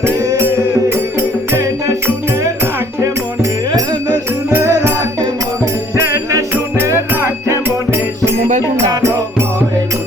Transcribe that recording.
জেনে শুনে রাখে মনে, জেনে শুনে রাখে মনে, জেনে শুনে রাখে মনে, মোবাইল কোনটা? কারো।